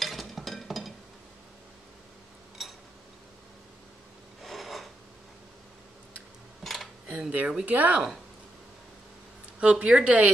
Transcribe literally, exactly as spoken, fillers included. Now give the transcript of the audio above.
And there we go. Hope your day